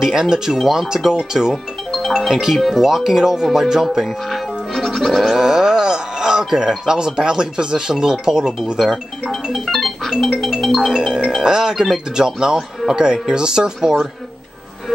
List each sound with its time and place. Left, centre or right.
0.0 s speech: centre
1.5 s music: centre
2.4 s speech: centre
4.0 s music: centre
5.4 s music: centre
6.9 s speech: centre
10.8 s speech: centre